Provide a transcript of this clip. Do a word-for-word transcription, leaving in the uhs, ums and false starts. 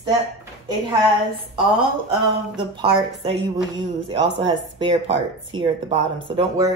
Step, it has all of the parts that you will use. It also has spare parts here at the bottom, so don't worry.